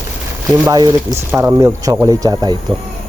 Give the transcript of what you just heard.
Yung violet is parang milk chocolate yata ito.